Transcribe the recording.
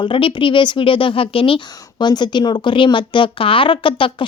Already previous ವೀಡಿಯೋದಾಗ ಹಾಕೇನಿ, ಒಂದು ಸತಿ ನೋಡ್ಕೊರಿ. ಮತ್ತು ಖಾರಕ್ಕೆ ತಕ್ಕ.